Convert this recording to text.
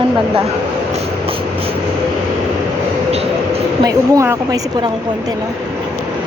Banda. May ubo nga ako, may sipon akong konti, no?